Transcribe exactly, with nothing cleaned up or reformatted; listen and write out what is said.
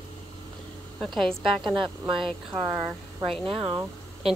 Okay, he's backing up my car right now.